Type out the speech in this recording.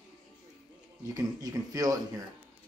You can feel it in here.